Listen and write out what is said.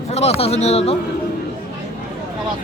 একটা বাচ্চা আছে, নিয়ে যেত।